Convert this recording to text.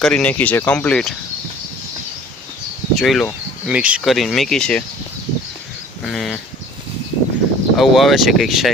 કરી નાખી છે કમ્પ્લીટ. જોઈ લો, મિક્સ કરીને મૂકી છે અને આવું આવે છે કંઈક.